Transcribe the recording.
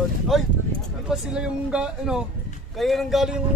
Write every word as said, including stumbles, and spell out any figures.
Ay, di pa sila yung, ga- ano, kaya nang galing yung.